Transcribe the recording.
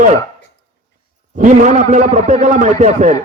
ही म्हण आपल्याला प्रत्येकाला माहिती असेल.